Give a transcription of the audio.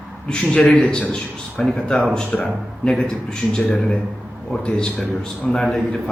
Düşünceleriyle çalışıyoruz. Panik atağı oluşturan negatif düşüncelerini ortaya çıkarıyoruz. Onlarla ilgili.